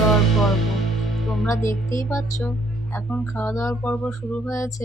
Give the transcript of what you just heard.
দাওয়ার পর্ব। তোমরা দেখতেই পাচ্ছ এখন খাওয়া দাওয়ার পর্ব শুরু হয়েছে।